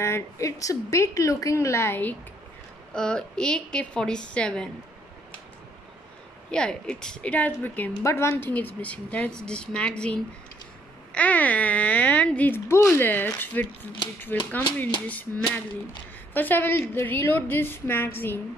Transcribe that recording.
And it's a bit looking like AK-47. Yeah, it has become, but one thing is missing. That's this magazine and these bullets which will come in this magazine. First I will reload this magazine.